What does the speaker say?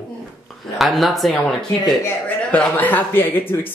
No. I'm not saying I want to keep it, Get rid of but I'm happy I get to